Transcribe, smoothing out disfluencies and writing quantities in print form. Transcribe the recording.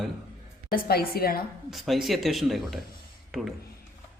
Spicy വേണം. Spicy അത്യാവശ്യം ഉണ്ടായിക്കോട്ടെ, ഇട്ടൂടെ.